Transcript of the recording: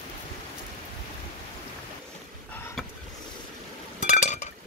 (no speech)